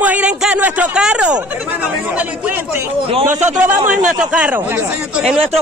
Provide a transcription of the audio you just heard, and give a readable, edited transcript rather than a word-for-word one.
A ir en nuestro carro. Nosotros vamos en nuestro carro. En nuestro